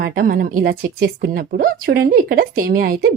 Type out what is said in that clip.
మనం ఇలా చెక్ చేసుకున్నప్పుడు చూడండి, ఇక్కడ సేమియా అయితే